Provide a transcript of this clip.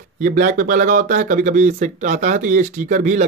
ये black pepper लगा होता है, कभी कभी सेट आता है तो ये स्टिकर भी लगा।